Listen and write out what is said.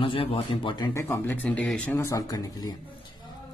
जो है बहुत इंपॉर्टेंट है कॉम्प्लेक्स इंटीग्रेशन को सॉल्व करने के लिए।